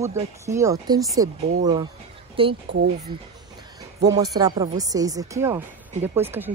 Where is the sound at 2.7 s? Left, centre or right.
Right.